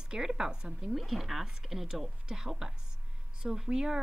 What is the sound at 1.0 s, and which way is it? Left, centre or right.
Speech, centre.